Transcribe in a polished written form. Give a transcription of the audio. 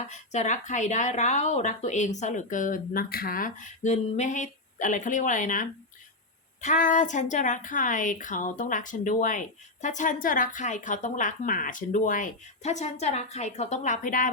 จะรักใครได้เรารักตัวเองซะเหลือเกินนะคะ เงินไม่ให้อะไรเขาเรียกว่าอะไรนะ ถ้าฉันจะรักใครเขาต้องรักฉันด้วย ถ้าฉันจะรักใครเขาต้องรักหมาฉันด้วย ถ้าฉันจะรักใครเขาต้องรับให้ได้